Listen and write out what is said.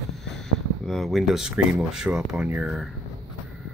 The Windows screen will show up on your